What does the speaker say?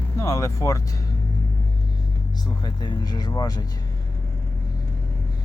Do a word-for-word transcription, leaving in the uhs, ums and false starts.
Ну, але Форд, слухайте, він же ж важить.